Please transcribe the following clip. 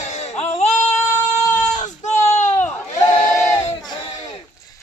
आवाज दो।